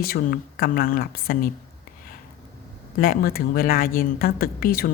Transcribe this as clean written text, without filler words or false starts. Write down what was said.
ชุนกำลังหลับสนิท และเมื่อถึงเวลาเย็นทั้งตึกปี้ชุน